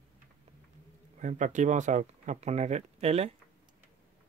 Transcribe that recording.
Por ejemplo, aquí vamos a poner L.